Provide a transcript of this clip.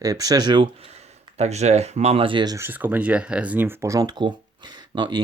przeżył. Także mam nadzieję, że wszystko będzie z nim w porządku. No i